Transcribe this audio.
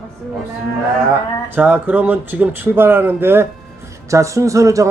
없습니다. 자, 그러면 지금 출발하는데, 자, 순서를 정하.